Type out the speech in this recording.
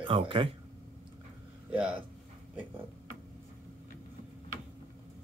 Okay. Yeah. Wait, what?